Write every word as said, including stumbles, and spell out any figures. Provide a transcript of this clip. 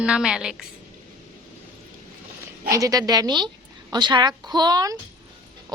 নাম অ্যালেক্স। এই যেটা ড্যানি, ও সারাক্ষণ।